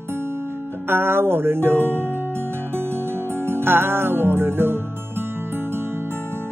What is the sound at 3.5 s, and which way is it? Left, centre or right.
Music, right.